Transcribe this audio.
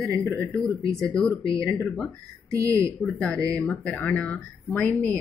2 rupees, 2 rupee, 2 ரூபாய் தியே கொடுத்தாரு. மக்கர் ஆனால் மைனே.